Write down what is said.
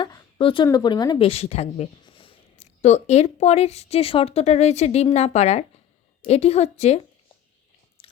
প্রচণ্ড পরিমাণে বেশি থাকবে। তো এরপরের যে শর্তটা রয়েছে ডিম না পাড়ার, এটি হচ্ছে।